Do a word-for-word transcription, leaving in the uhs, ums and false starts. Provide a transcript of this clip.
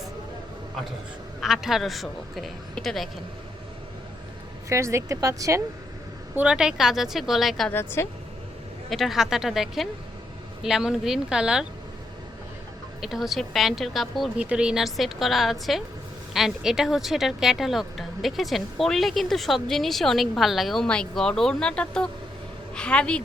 আঠারোশো। আঠারোশো, ওকে। এটা দেখেন ফার্স্ট, দেখতে পাচ্ছেন পুরাটাই কাজ আছে, গলায় কাজ আছে। এটার হাতাটা দেখেন, lemon green colour. এটা হচ্ছে প্যান্টের কাপড়, ভিতরে ইনার সেট করা আছে। অ্যান্ড এটা হচ্ছে এটার ক্যাটালগটা, দেখেছেন? পরলে কিন্তু সব জিনিসই অনেক ভাল লাগে। ও মাই গড, ওড়নাটা তো হ্যাভি।